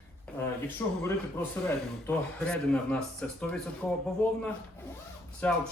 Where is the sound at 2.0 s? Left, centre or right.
Centre.